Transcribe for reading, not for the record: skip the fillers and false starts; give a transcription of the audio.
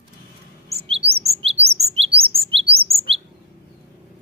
(no speech)